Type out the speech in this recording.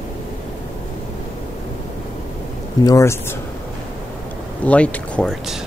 North Light Court.